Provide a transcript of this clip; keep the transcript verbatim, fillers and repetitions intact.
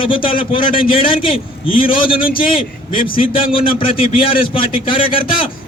ప్రభుత్వాలను పోరాటం చేయడానికి ఈ రోజు నుంచి మేము సిద్ధంగా ఉన్నాం. ప్రతి బీఆర్ఎస్ పార్టీ కార్యకర్త.